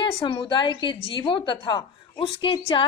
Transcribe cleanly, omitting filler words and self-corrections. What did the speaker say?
समुदाय के जीवों तथा उसके